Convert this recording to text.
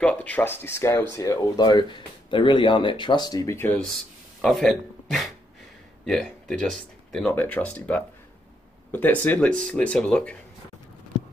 Got the trusty scales here, although they really aren't that trusty because I've had, yeah, they're not that trusty. But with that said, let's have a look.